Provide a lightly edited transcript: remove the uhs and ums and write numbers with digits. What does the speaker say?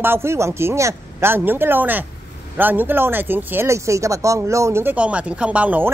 Bao phí vận chuyển nha. Rồi những cái lô này, rồi những cái lô này Thiện sẽ lì xì cho bà con lô những cái con mà Thiện không bao nổ.